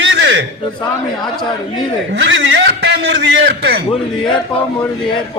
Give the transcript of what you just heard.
மீது. சாமி ஆச்சாரி மீது. உறுதி ஏற்போம், உறுதி ஏற்போம். உறுதி ஏற்போம், உறுதி ஏற்போம்.